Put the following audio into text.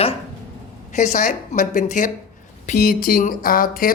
ให้ใช้มันเป็นเท็จ P จริง R เท็จ